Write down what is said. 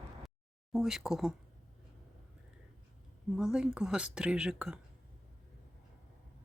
Ось кого. Маленького стрижика.